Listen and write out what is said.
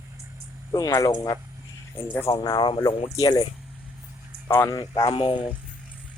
เพิ่งมาลงครับ เห็นเจ้าของนาว่ามาลงเมื่อกี้เลย ตอน3 โมง